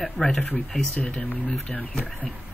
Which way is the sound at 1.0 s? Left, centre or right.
Left.